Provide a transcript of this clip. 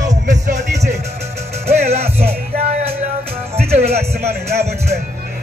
Mr. DJ, where last song? DJ relax, man. Now, but.